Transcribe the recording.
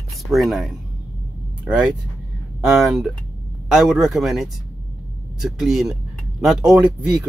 Spray 9, right? And I would recommend it to clean not only vehicle.